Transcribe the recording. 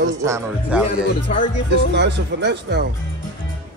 It's time to retaliate. We had to go to Target. This nice a finesse now.